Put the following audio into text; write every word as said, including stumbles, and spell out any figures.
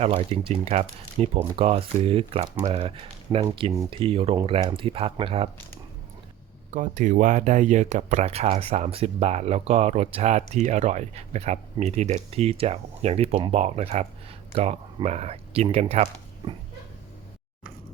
อร่อยจริงๆครับ นี่ผมก็ซื้อกลับมานั่งกินที่โรงแรมที่พักนะครับ ก็ถือว่าได้เยอะกับราคา สามสิบ บาท แล้วก็รสชาติที่อร่อยนะครับ มีที่เด็ดที่แจ่วอย่างที่ผมบอกนะครับ ก็มากินกันครับ